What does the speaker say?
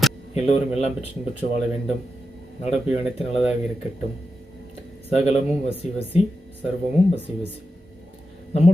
எல்லோரும் எல்லாம் பெற்று இன்புற்று வாழ வேண்டும். நடப்பு அனைத்து நல்லதாக இருக்கட்டும். சகலமும் வசி வசி, சர்வமும் வசி வசி. நம்ம.